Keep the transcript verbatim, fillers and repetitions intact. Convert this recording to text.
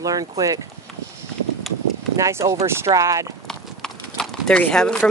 Learn quick. Nice overstride. There you have it from